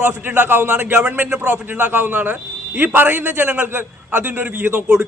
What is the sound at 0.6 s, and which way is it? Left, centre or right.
A man's voice, right.